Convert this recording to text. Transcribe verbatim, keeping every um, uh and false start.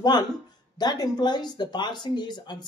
one, that implies the parsing is unsuccessful.